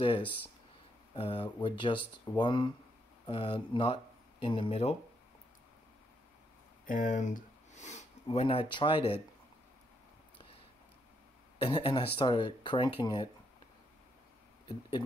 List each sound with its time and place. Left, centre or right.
1.1 s speech: centre
6.9 s speech: left
11.6 s speech: centre
14.7 s speech: centre